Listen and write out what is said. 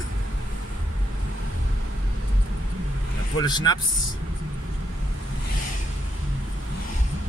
Eine Pulle Schnaps.